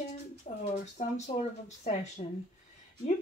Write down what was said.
Or some sort of obsession. You